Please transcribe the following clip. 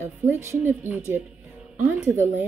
Affliction of Egypt onto the land.